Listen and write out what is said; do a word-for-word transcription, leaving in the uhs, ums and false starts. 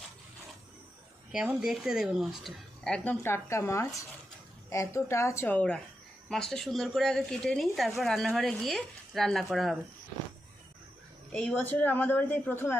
কেমন দেখতে দেখুন মাছটা, একদম টাটকা মাছ, এতটা চওড়া। মাছটা সুন্দর করে আগে কেটে নিই, তারপর রান্নাঘরে গিয়ে রান্না করা হবে। এই বছরে আমাদের বাড়িতে প্রথম।